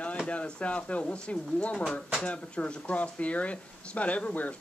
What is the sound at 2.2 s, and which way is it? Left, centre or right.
Speech, left.